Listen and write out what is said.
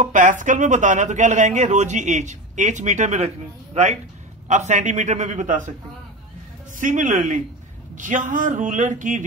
Pascal में बताना है तो क्या लगाएंगे? रो जी H, H metre में रखनी, राइट? आप सेंटीमीटर में भी बता सकते हैं। सिमिलरली जहां रूलर की